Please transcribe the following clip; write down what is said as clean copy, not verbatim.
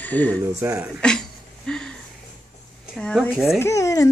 Anyone knows that. That looks good. And